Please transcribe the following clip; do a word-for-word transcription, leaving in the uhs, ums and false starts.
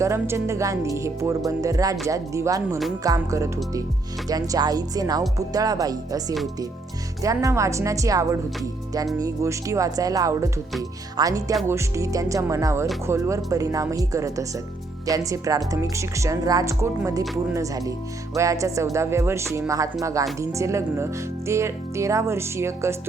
करमचंद गांधी हे पोरबंदर राज्यात दिवाण म्हणून काम करत होते. त्यांच्या आईचे नाव पुतळाबाई असे होते. त्यांना वाचनाची आवड होती. त्यांनी गोष्टी वाचायला आवडत होते आणि त्या गोष्टी त्यांच्या मनावर खोलवर परिणामही करत असत. त्यांचे प्राथमिक शिक्षण राजकोटमध्ये पूर्ण झाले. वयाच्या चौदाव्या वर्षी महात्मा गांधींचे लग्न ते तेरा वर्षीय कस्तुर.